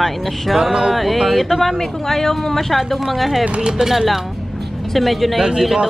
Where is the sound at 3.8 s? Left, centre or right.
Centre.